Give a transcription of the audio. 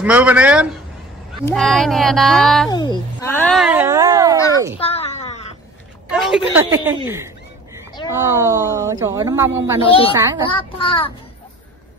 Moving in. Hi Nana. Hi. Ồ, trời ơi, nó mong ông bà nội từ sáng rồi.